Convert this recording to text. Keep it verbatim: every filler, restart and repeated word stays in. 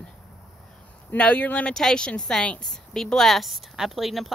Know your limitations, saints. Be blessed. I plead and apply.